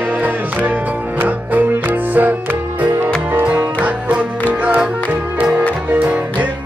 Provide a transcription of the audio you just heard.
Leży na ulicach, na chodnikach. Nie.